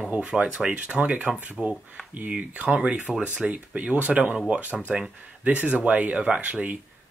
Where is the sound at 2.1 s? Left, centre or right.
Right.